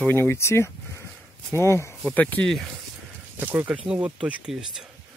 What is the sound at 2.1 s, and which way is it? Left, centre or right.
Speech, centre.